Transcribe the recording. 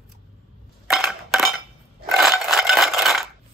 (no speech)